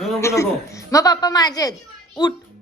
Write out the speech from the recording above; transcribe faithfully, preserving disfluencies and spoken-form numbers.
नको नको. मग पप्पा माझे आहेत. उठ.